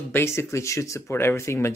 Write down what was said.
Basically, it should support everything, but